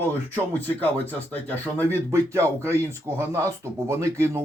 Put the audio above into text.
В чому цікава ця стаття? Що на відбиття українського наступу вони кинули.